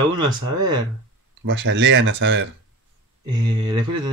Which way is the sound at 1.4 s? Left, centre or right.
Right.